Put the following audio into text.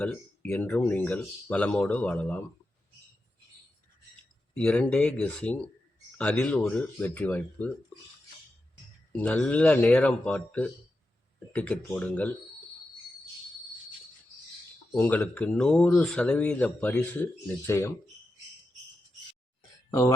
என்றும் நீங்கள் வளமோடு வாழலாம். இரண்டே கெஸ்ஸிங், அதில் ஒரு வெற்றி வாய்ப்பு. நல்ல நேரம் பார்த்து டிக்கெட் போடுங்கள். உங்களுக்கு 100% பரிசு நிச்சயம்.